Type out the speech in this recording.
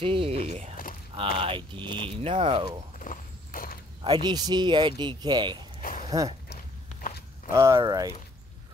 ID no. IDC, IDK. Huh. Alright.